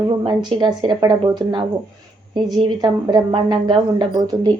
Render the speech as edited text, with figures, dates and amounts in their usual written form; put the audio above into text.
నువ్వు మంచిగా స్థిరపడబోతున్నావు. నీ జీవితం బ్రహ్మాండంగా ఉండబోతుంది.